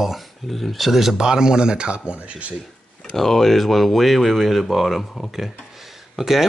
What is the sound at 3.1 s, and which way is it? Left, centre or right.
Speech, centre.